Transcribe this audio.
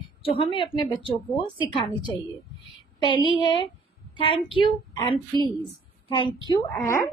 जो हमें अपने बच्चों को सिखानी चाहिए। पहली है thank you and please. Thank you and